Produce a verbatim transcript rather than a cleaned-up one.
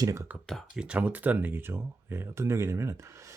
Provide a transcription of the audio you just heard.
가깝다. 이게 잘못됐다는 얘기죠. 예, 어떤 얘기냐면.